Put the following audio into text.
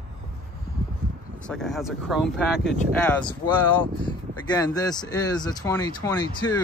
Looks like it has a chrome package as well. Again, this is a 2022